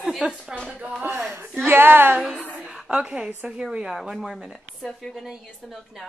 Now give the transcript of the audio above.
It's from the gods. Yes. Okay, so here we are. One more minute. So if you're going to use the milk now,